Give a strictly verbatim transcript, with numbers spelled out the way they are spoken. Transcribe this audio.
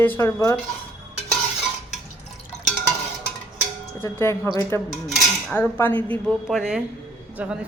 শরবত। এটা ট্যাং হবে, এটা আরও পানি দিব পরে যখন।